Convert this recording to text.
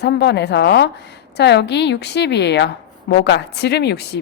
3번에서. 자, 여기 60이에요. 뭐가? 지름이 60.